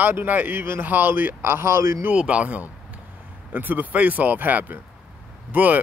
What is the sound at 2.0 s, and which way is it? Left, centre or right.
Speech, right.